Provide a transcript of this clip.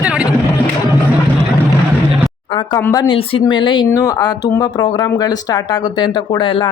ಆ ಕಂಬ ನಿಲ್ಸಿದ ಮೇಲೆ ಇನ್ನೂ ತುಂಬ ಪ್ರೋಗ್ರಾಮ್ಗಳು ಸ್ಟಾರ್ಟ್ ಆಗುತ್ತೆ ಅಂತ ಕೂಡ ಎಲ್ಲ.